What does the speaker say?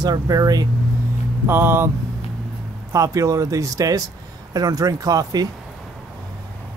Are very popular these days. I don't drink coffee.